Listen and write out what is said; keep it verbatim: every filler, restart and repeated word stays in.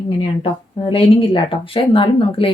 ഇങ്ങനെയാണ് കേട്ടോ. ലൈനിങ് ഇല്ല കേട്ടോ, പക്ഷേ എന്നാലും നമുക്ക്.